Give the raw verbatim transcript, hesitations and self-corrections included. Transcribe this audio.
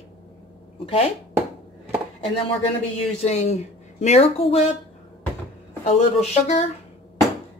Okay? And then we're gonna be using Miracle Whip, a little sugar,